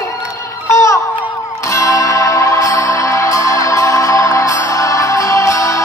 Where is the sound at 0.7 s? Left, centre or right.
Left.